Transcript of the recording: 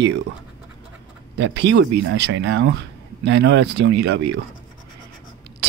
That P would be nice right now. I know that's the only W.